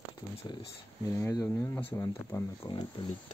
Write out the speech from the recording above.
Entonces, miren, ellos mismos se van tapando con el pelito.